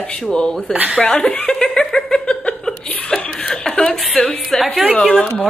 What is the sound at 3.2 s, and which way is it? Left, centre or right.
Chuckle, centre.